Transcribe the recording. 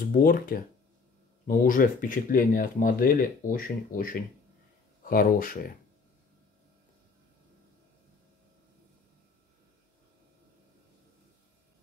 Сборке, но уже впечатления от модели очень-очень хорошие.